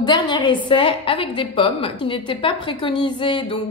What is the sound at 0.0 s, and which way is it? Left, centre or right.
A woman's voice, centre.